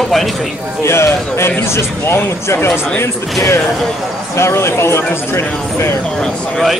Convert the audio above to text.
By anything. Yeah, and he's just walling with projectiles, lands the dare. Not really follow up because the trading fair. Right?